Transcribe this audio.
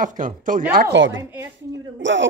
Cops come. Told you, I called them. I'm asking you to leave. Well,